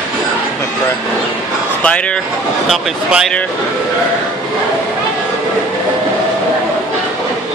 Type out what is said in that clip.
Spider, stomping spider.